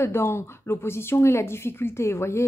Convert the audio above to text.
Dans l'opposition et la difficulté, vous voyez.